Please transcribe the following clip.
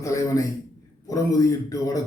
தலைவனை புறமுதுகிட்டு ஓடச்.